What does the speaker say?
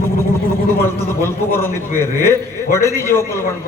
ಗುಡು ಗುಡು ಗುಡು ಮಲ್ತದ ಬೊಲ್ಪು ಕೊರೊಂದಿಪ್ಪೇರು. ಬೊಡೆದಿ ಜೋಕುಲು.